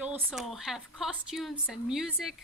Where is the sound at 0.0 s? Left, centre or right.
Centre.